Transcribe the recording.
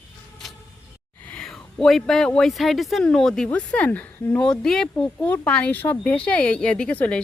ওই সাইডে হচ্ছে নদী, বুঝছেন? নদী, পুকুর, পানি সব ভেসে এদিকে চলে।